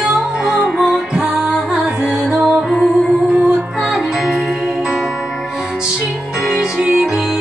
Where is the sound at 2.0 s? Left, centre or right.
Centre.